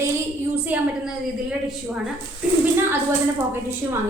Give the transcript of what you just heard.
Daily use ചെയ്യാൻ പറ്റുന്ന രീതിയിലുള്ള ടിഷ്യൂ ആണ്. പിന്നെ അതുപോലെ തന്നെ പോക്കറ്റ് ടിഷ്യൂ വാങ്ങി.